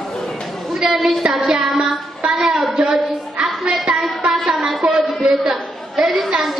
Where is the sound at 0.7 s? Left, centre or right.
Centre.